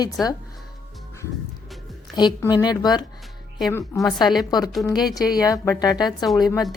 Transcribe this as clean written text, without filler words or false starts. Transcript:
एक मिनिटभर हे मसाले परतून घ्यायचे या बटाटा चवळीमध्ये.